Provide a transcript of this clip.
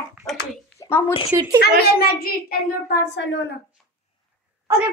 Okay. Mahmoud, shoot. I'm Real Madrid and you're Barcelona. Okay.